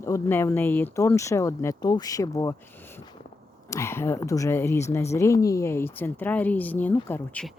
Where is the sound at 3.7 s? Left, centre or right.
Centre.